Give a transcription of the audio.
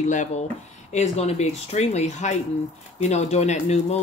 Level is going to be extremely heightened, you know, during that new moon.